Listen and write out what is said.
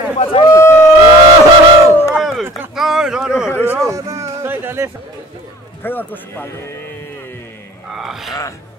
खै अर्को सुप हाल्नु।